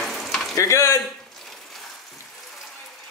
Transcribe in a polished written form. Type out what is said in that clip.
You're good.